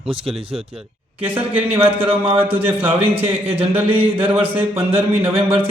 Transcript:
મુશ્કેલી છે અત્યારે. કેસર કેરીની વાત કરવામાં આવે તો જે ફ્લાવરિંગ છે એ જનરલી દર વર્ષે 15મી નવેમ્બરથી.